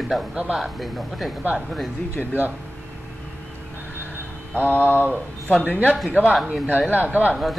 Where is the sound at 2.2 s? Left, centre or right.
Centre.